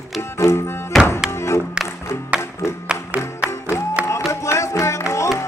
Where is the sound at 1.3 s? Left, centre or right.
Left.